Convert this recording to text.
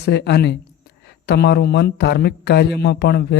અને તમારું મન ધાર્મિક કાર્યમાં પણ.